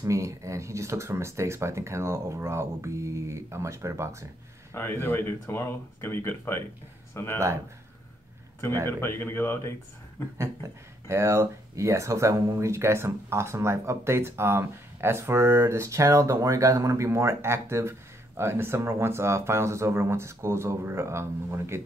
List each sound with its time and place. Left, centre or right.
0.0 s speech: right
4.7 s speech: left
8.8 s speech: left
10.3 s speech: right